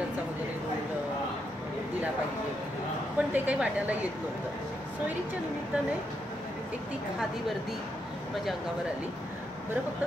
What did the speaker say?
वगैरे रोल दिला पाहिजे, पण ते काही वाट्याला येत नव्हतं. सोयरीच्या निमित्ताने एक ती खादी वर्दी माझ्या अंगावर आली. बरं, फक्त.